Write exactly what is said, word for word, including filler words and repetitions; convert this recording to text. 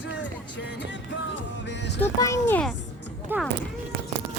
Tutaj nie. Tam.